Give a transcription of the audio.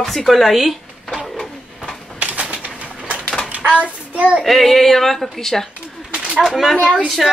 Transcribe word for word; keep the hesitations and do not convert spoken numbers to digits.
Popsicle ahí. Ey, ey, no me hagas cosquilla. No me hagas cosquilla.